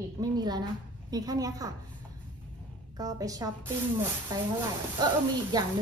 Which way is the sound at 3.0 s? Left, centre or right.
Centre.